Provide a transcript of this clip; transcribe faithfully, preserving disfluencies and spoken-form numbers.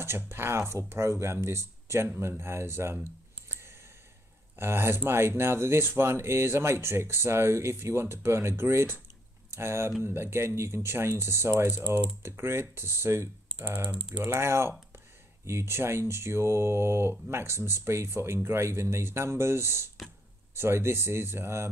Such a powerful program this gentleman has um, uh, has made. Now this one is a matrix, so if you want to burn a grid, um, again you can change the size of the grid to suit um, your layout. You change your maximum speed for engraving these numbers. Sorry, this is um,